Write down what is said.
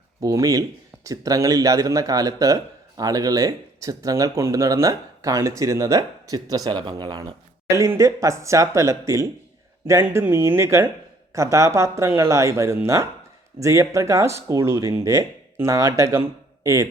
ഭൂമിയിൽ ചിത്രങ്ങളില്ലാതിരുന്ന കാലത്ത് ആളുകളെ ചിത്രങ്ങൾ കൊണ്ടു നടന്ന് കാണിച്ചിരുന്നത് ചിത്രശലഭങ്ങളാണ്. കടലിന്റെ പശ്ചാത്തലത്തിൽ രണ്ട് മീനുകൾ കഥാപാത്രങ്ങളായി വരുന്ന ജയപ്രകാശ് കൂളൂരിന്റെ നാടകം ഏത്?